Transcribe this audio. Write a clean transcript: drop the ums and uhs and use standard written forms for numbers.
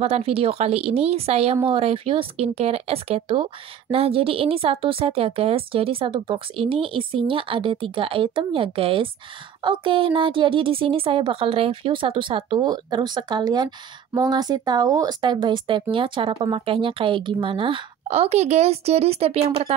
Kesempatan video kali ini saya mau review skincare SK-II. Nah, jadi ini satu set ya guys. Jadi satu box ini isinya ada 3 item ya guys. Oke, nah jadi di sini saya bakal review satu-satu, terus sekalian mau ngasih tahu step by stepnya cara pemakaiannya kayak gimana. Oke guys, jadi step yang pertama.